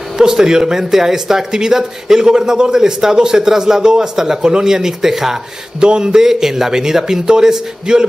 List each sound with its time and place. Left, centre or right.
0.2 s a man's voice: right
5.8 s a sound: right
6.1 s a man's voice: centre